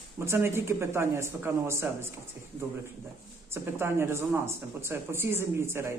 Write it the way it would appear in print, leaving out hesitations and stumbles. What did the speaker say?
Бо це не тільки питання СВК Новоселицьких, цих добрих людей. Це питання резонансне, бо це по всій землі це рейд.